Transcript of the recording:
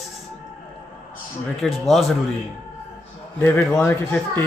Wickets बहुत ज़रूरी हैं। डेविड वार्नर की 50।